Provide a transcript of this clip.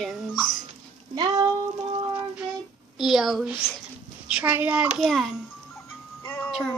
No more videos. Try that again. Turn.